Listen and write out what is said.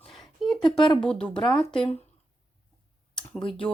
І тепер буду брати.